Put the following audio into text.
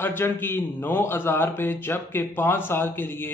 Urgent की 9,000 रुपये, जबकि 5 साल के लिए।